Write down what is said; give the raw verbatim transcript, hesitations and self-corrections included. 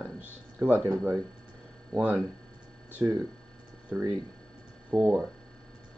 Good luck, everybody. One, two, three, four.